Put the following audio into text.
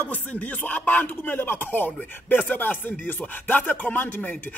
Kusindiswa abantu kumele bakholwe bese bayasindiswa. That's a commandment.